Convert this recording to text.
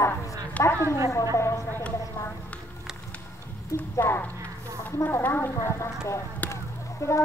バッテリーの交代をお知らせいたします。ピッチャー、秋元直に代わりまして、長谷川。